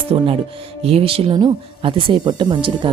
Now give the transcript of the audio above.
ఉన్నాడు. ఏ విషయంలోనూ అతిశయపడటం మంచిది కాదు.